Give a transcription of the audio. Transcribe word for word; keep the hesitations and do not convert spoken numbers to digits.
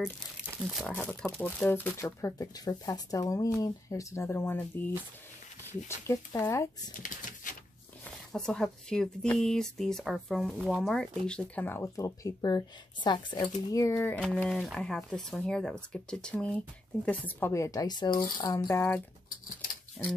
And so I have a couple of those, which are perfect for Pasteloween. Here's another one of these cute gift bags. I also have a few of these. These are from Walmart. They usually come out with little paper sacks every year. And then I have this one here that was gifted to me. I think this is probably a Daiso um, bag. And